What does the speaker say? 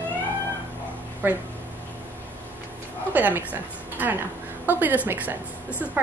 Hopefully that makes sense. I don't know. Hopefully this makes sense. This is part.